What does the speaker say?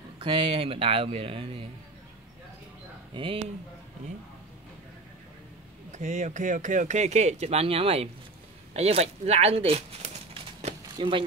OK ហើយមកដើមវានេះអេ OK ចិត្តបានញ៉ាំហើយហើយយើងបាច់ឡើងទេយើងបាច់។